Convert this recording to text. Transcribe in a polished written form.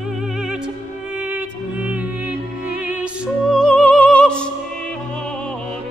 Et.